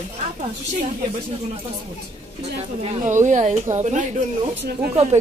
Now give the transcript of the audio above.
Hapa tushaingia, but niko na passport. Oh, huyo hayuko hapa. But I don't know. Uko.